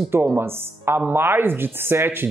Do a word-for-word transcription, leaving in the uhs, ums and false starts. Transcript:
Sintomas há mais de sete.